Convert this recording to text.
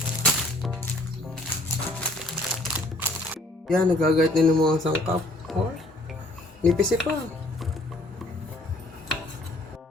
Yan, nagagayat na ng mga sangkap. Oh, nipis pa.